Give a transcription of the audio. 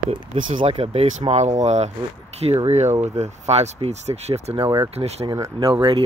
This is like a base model Kia Rio with a 5-speed stick shift and no air conditioning and no radio.